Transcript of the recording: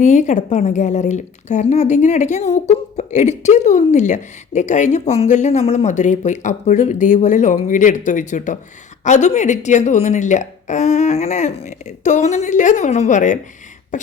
കിടപ്പാണ് ഗാലറിയിൽ. കാരണം അതിങ്ങനെ ഇടയ്ക്ക് നോക്കും, എഡിറ്റ് ചെയ്യാൻ തോന്നുന്നില്ല. ഇത് കഴിഞ്ഞ പൊങ്കലിന് നമ്മൾ മധുരയിൽ പോയി, അപ്പോഴും ഇതേപോലെ ലോങ് വീഡിയോ എടുത്ത് വെച്ചു കേട്ടോ. അതും എഡിറ്റ് ചെയ്യാൻ തോന്നുന്നില്ല, അങ്ങനെ തോന്നുന്നില്ല എന്ന് വേണം പറയാൻ.